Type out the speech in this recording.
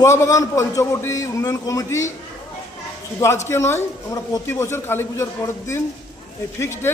বাগান পঞ্চবটী উন্নয়ন কমিটি শুধু আজকে নয়, আমরা প্রতি বছর কালী পূজার পরের দিন এই ফিক্সড ডেট।